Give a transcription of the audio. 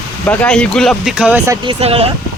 बघा, ही गुलाब दिखाव्यासाठी सगळं.